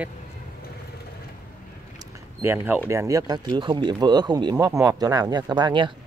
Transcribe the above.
Đèn hậu, đèn điếc các thứ không bị vỡ, không bị móp mọp chỗ nào nhé các bác nhé.